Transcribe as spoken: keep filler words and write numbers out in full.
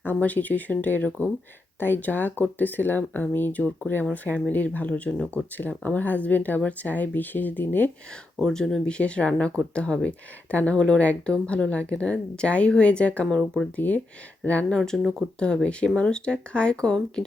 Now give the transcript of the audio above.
আমার সিচুয়েশনটা এরকম। তাই যা করতেছিলাম আমি জোর করে আমার ফ্যামিলির ভালোর জন্য করছিলাম। আমার হাজব্যান্ড আবার চায় বিশেষ দিনে ওর জন্য বিশেষ রান্না করতে হবে, তা না হলে ওর একদম ভালো লাগে না। যাই হয়ে যাক আমার উপর দিয়ে রান্না ওর জন্য করতে হবে। সে মানুষটা খায় কম, কিন্তু।